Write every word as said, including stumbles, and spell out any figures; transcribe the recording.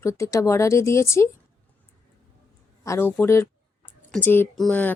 প্রত্যেকটা বর্ডারে দিয়েছি। আর ওপরের যে।